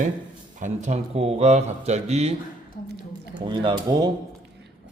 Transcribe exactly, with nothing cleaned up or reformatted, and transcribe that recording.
반창고가 갑자기 동이 나고.